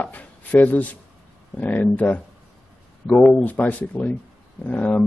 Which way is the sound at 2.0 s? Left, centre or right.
Left.